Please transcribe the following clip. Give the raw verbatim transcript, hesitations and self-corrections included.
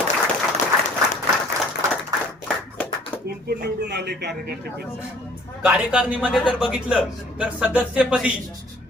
कोण कोण निवडून आले कार्यकर्ते? कार्यकारिणीमध्ये जर बघितलं तर सदस्यपदी.